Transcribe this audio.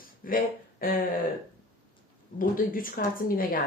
Ve burada güç kartım yine geldi.